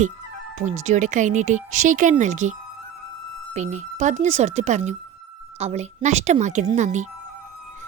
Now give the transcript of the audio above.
പുഞ്ചിരിയോടെ കൈനീട്ടി ഷെയ്ക്കാൻ നൽകി. പിന്നെ പതിഞ്ഞ സ്വരത്തിൽ പറഞ്ഞു, അവളെ നഷ്ടമാക്കിയത് നന്ദി.